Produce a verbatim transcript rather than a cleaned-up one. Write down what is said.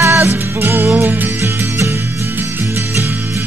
As a fool.